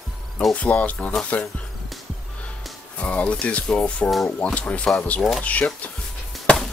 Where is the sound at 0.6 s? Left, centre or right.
Left.